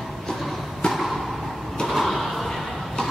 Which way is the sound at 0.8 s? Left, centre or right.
Left.